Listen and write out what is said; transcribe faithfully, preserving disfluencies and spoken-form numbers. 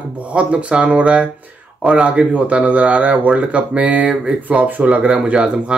बहुत नुकसान हो रहा है और आगे भी होता नजर आ रहा है। वर्ल्ड कप में एक फ्लॉप शो लग रहा है मुझे आजम खान।